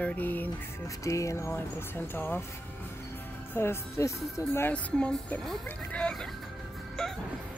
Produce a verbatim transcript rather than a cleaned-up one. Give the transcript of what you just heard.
thirty and fifty and all that percent off. Because this is the last month that we'll be together.